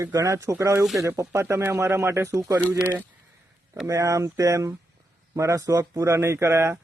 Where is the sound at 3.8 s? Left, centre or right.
Right.